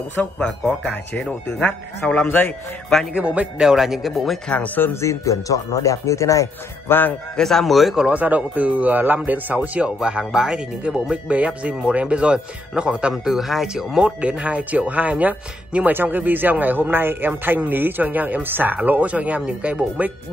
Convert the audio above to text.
Sốc và có cả chế độ tự ngắt sau 5 giây. Và những cái bộ mic đều là những cái bộ mic hàng sơn zin tuyển chọn, nó đẹp như thế này. Và cái giá mới của nó dao động từ 5 đến 6 triệu, và hàng bãi thì những cái bộ mic BFG 1 em biết rồi, nó khoảng tầm từ 2 triệu 1 đến 2 triệu 2 em nhé. Nhưng mà trong cái video ngày hôm nay em thanh lý cho anh em, em xả lỗ cho anh em những cái bộ mic.